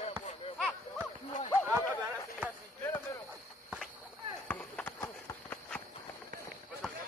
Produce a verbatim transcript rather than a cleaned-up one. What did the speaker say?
Two one. Ah, my bad. I see, I see. Middle, middle.